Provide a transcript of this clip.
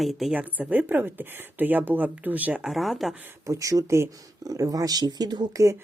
Як це виправити, то я була б дуже рада почути ваші відгуки.